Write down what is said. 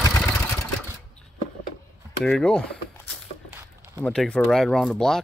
There you go. I'm gonna take it for a ride around the block.